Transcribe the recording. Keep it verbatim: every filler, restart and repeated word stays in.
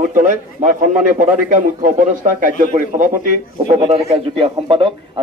মুহূৰ্তলৈ মই সন্মানীয় পদাধিকাৰ, মুখ্য উপদেষ্টা, কাৰ্যকৰী সভাপতি, উপ পদাধিকাৰ, যুটীয়া সম্পাদক।